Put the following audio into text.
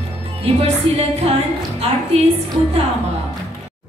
Dipersilakan artis utama.